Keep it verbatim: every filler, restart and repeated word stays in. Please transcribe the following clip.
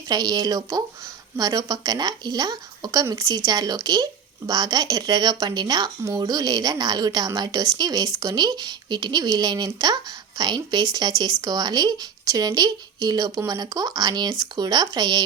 Fry అయ్యేలోపు మరో పక్కన ఇలా ఒక మిక్సీ జార్లోకి బాగా ఎర్రగా పండిన మూడు లేదా నాలుగు టమాటోస్ని వేసుకొని వీటిని వీలైనంత ఫైన్ పేస్ట్లా చేసుకోవాలి. చూడండి, ఈలోపు మనకు ఆనియన్స్ కూడా ఫ్రై.